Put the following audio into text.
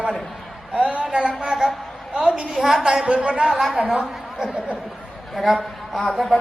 มาเนี่ยเออน่ารักมากครับเออ mini heart นายอำเภอก็น่ารักอะเนาะ นะครับท่าน